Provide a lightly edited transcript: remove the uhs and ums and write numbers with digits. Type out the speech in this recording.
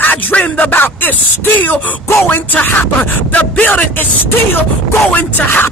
I dreamed about is still going to happen. The building is still going to happen.